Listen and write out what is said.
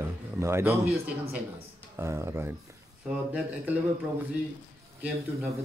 No, I don't. Now he has taken sannyas. Right. So that Ekalavya Prabhuji came to